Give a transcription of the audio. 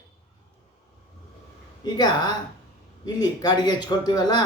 ಈಗ ಇಲ್ಲಿ ಕಾಡಿಗೆ ಹಚ್ಕೊಳ್ತೀವಲ್ಲ.